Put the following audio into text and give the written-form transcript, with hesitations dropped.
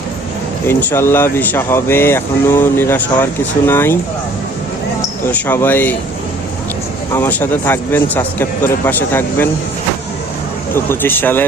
ইনশাল্লাহ ভিসা হবে, এখনও নিরাশ হওয়ার কিছু নাই। তো সবাই আমার সাথে থাকবেন, সাবস্ক্রাইব করে পাশে থাকবেন। তো 25 সালে।